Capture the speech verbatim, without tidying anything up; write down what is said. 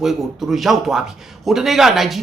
ပွဲကိုသူတို့ရောက်သွားပြီ။ဟိုတနေ့ကနိုင်ဂျီး